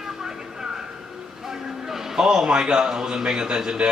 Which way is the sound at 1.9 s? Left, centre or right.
Centre.